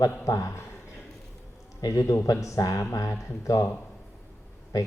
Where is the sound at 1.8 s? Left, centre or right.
Left.